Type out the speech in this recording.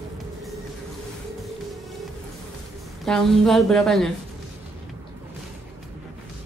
Tanggal berapa nih?